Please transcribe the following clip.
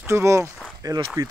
Estuvo el hospital.